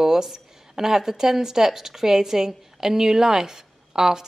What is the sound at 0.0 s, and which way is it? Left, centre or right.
A woman's voice, centre.